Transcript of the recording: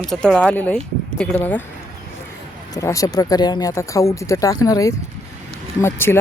आमचा तळ आलेलं आहे तिकडे बघा. तर अशा प्रकारे आम्ही आता खाऊ तिथं टाकणार आहेत मच्छीला.